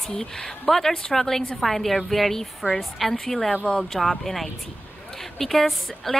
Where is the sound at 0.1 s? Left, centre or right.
Centre.